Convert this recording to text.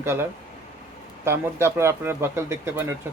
Colour. তার মধ্যে আপনারা আপনারা বাকল দেখতে পান, হচ্ছে।